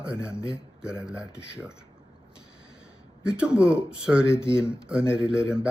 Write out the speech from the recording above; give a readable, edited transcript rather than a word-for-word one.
Önemli görevler düşüyor. Bütün bu söylediğim önerilerin